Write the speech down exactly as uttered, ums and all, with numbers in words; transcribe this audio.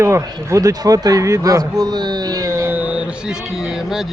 Будуть фото і відео. У нас були російські медіа.